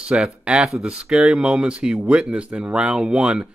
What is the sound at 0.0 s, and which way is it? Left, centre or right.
Speech, right.